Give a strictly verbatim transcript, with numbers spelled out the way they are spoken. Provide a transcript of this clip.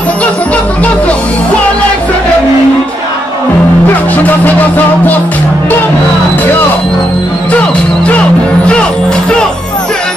Go, go, go, go, go. One like said. Yo, jump, jump, jump, jump.